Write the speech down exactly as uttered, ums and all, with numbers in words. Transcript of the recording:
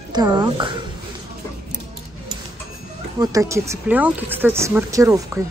Так. Вот такие цеплялки, кстати, с маркировкой.